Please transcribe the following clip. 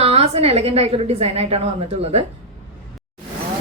Class and elegant ആയിട്ടുള്ള design ആയിട്ടാണ് വന്നിട്ടുള്ളത്.